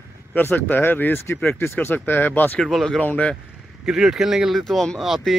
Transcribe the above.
कर सकता है, रेस की प्रैक्टिस कर सकता है। बास्केटबॉल का ग्राउंड है, क्रिकेट खेलने के लिए तो हम आते।